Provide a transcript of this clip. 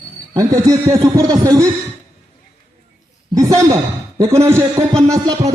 आणि त्याची ते सुपूर्द 26 डिसेंबर 1949ला.